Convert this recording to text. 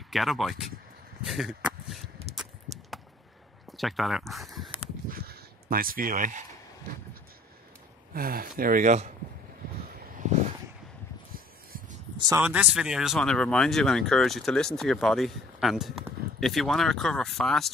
Get a bike. Check that out. Nice view, eh? There we go. So in this video, I just want to remind you and encourage you to listen to your body. And if you want to recover fast,